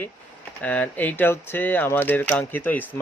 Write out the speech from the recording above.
And এইটা হচ্ছে আমাদের কাঙ্ক্ষিত।